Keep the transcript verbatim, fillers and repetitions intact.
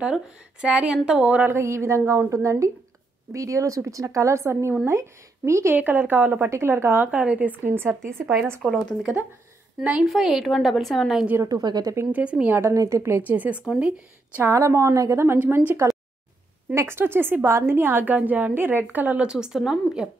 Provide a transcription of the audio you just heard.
శారీ అంతా ఓవరాల్గా ఈ విధంగా ఉంటుందండి. వీడియోలో చూపించిన కలర్స్ అన్నీ ఉన్నాయి. మీకు ఏ కలర్ కావాలో పర్టికులర్గా ఆ కలర్ అయితే స్క్రీన్ షాట్ తీసి పైన స్క్రోల్ అవుతుంది కదా, nine five eight one double seven nine zero two five అయితే పింగ్ చేసి మీ ఆర్డర్ని అయితే ప్లేస్ చేసేసుకోండి. చాలా బాగున్నాయి కదా, మంచి మంచి కలర్. నెక్స్ట్ వచ్చేసి బాందిని ఆర్గాంజా అండి. రెడ్ కలర్లో చూస్తున్నాం.